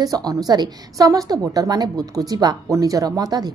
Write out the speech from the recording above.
ଅନୁସାରେ ସମସ୍ତ ଭୋଟରମାନେ ବୁଥକୁ ଯିବା ଓ ନିଜର ମତାଧିକାର।